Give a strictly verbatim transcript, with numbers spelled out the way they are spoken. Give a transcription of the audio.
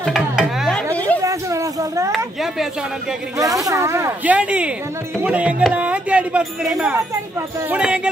பேச வேணாம் சொல்றேன். ஏன் பேச வேணாம்னு கேக்குறீங்க? ஏடி உன்னை எங்கெல்லாம் தேடி பார்த்து தெரியுமா? உன்னை எங்க.